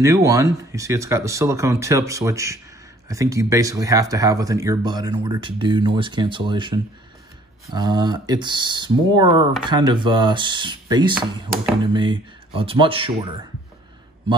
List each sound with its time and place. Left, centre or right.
0.0 s speech: centre